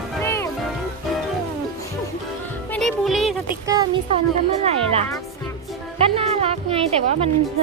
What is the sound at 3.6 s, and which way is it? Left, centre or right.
Speech, centre.